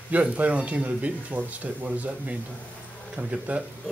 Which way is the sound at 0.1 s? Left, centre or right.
Right.